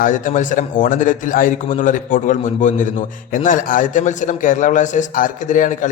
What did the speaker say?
ആദ്യത്തെ മത്സരം ഓണദിനത്തിൽ ആയിരിക്കുമെന്നുള്ള റിപ്പോർട്ടുകൾ മുൻപ് വന്നിരുന്നു. എന്നാൽ ആദ്യത്തെ മത്സരം കേരള ബ്ലാസ്റ്റേഴ്സ് ആർക്കെതിരെയാണ്